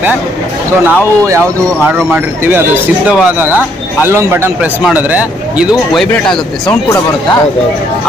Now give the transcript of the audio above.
So ನಾವು ಯಾವುದು order ಮಾಡಿರ್ತೀವಿ ಅದು ಸಿದ್ಧವಾದಾಗ ಅಲ್ಲೊಂದು ಬಟನ್ ಪ್ರೆಸ್ ಮಾಡಿದ್ರೆ ಇದು ವೈಬ್ರೇಟ್ ಆಗುತ್ತೆ, ಸೌಂಡ್ ಕೂಡ ಬರುತ್ತಾ?